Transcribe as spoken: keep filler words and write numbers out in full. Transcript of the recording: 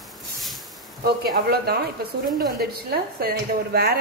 Okay, அவ்வளோதான். இப்போ சுருண்டு வந்துடுச்சுல. ஸோ இதை ஒரு வேற